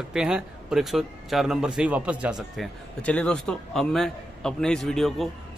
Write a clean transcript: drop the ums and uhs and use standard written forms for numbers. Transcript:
सकते हैं और 104 नंबर से ही वापस जा सकते हैं। तो चलिए दोस्तों, अब मैं अपने इस वीडियो को।